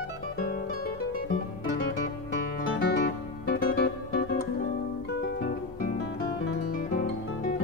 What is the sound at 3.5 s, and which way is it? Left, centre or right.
Music, left.